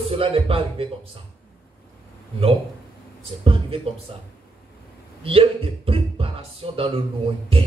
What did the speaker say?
Cela n'est pas arrivé comme ça. Non, c'est pas arrivé comme ça. Il y a eu des préparations dans le lointain.